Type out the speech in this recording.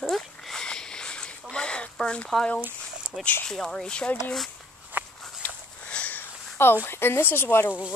Burn pile, which he already showed you. Oh, and this is what a